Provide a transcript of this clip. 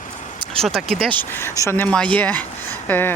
Що так ідеш, що немає.